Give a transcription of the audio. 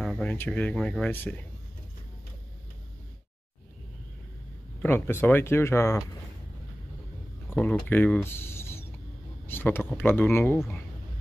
Pra gente ver como é que vai ser. Pronto, pessoal, aqui eu já coloquei os fotoacoplador novo.